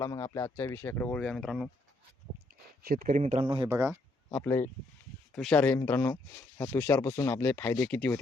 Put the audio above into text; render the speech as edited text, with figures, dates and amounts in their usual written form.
मग आपल्या आजच्या विषयाकडे वळूया मित्रांनो. शेतकरी मित्रांनो, हे बघा आपले तुषार आहे मित्रांनो. ह्या तुषारपासून आपले फायदे किती होते.